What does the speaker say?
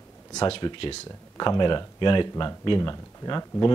Saç bütçesi, kamera, yönetmen, bilmem ne. Bilmem.